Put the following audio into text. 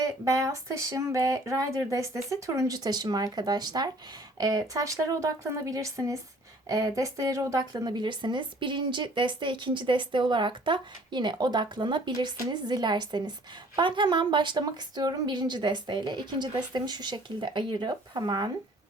Beyaz taşım ve Rider destesi turuncu taşım arkadaşlar. Taşlara odaklanabilirsiniz. Destelere odaklanabilirsiniz. Birinci deste, ikinci deste olarak da yine odaklanabilirsiniz dilerseniz. Ben hemen başlamak istiyorum birinci desteyle. İkinci destemi şu şekilde ayırıp hemen.